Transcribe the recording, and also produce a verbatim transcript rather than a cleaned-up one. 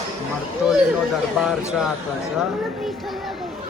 મરતોલીનો દરબાર છે આ તો છે.